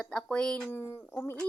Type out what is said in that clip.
At ako'y umiiyak.